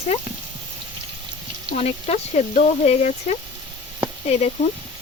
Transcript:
অনেকটা সেদ্ধও হয়ে গেছে, এই দেখুন।